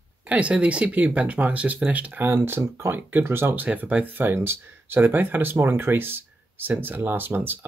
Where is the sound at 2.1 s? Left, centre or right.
Right.